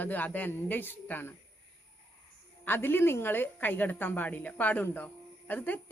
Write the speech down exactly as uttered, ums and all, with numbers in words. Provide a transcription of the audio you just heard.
അത് അതെന്റെ ഇഷ്ടമാണ്. അതിൽ നിങ്ങൾ കൈകടത്താൻ പാടില്ല. പാടുണ്ടോ? അത് തെറ്റ്.